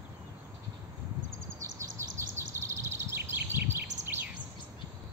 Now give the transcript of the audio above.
(no speech)